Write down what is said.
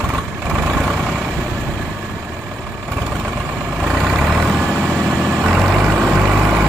(no speech)